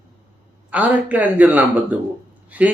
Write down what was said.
আর একটা Angel number দেবো, সেই।